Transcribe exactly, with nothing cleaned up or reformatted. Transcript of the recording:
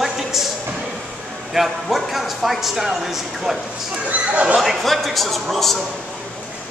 Eclectics. Now, what kind of fight style is Eclectics? Well, Eclectics is real simple.